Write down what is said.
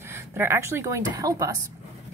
that are actually going to help us.